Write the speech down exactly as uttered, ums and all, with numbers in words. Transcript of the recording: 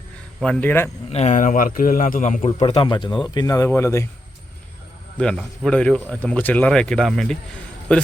വണ്ടിയുടെ വർക്കുകളിനകത്ത് നമുക്ക് ഉൾപ്പെടുത്താൻ പറ്റുന്നത്. പിന്നെ അതേപോലെ ദേ ഇത് കണ്ടോ, ഇവിടെ ഒരു നമുക്ക് ചില്ലറയൊക്കെ ഇടാൻ വേണ്ടി ഒരു.